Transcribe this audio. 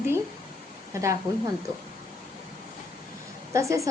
राहुल म्हणतो. तसे.